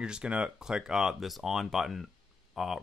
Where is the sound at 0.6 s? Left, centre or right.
Centre.